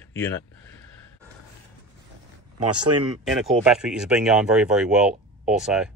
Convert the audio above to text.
unit. My slim Enercore battery has been going very, very well also.